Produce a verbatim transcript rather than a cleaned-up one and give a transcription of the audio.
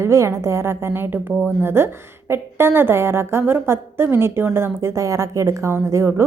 ഹൽവയാണ് തയ്യാറാക്കാനായിട്ട് പോകുന്നത്. പെട്ടെന്ന് തയ്യാറാക്കാം. വെറും പത്ത് മിനിറ്റ് കൊണ്ട് നമുക്കിത് തയ്യാറാക്കി എടുക്കാവുന്നതേ ഉള്ളൂ.